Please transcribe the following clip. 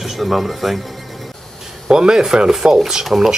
Just at the moment, I think. Well, I may have found a fault. I'm not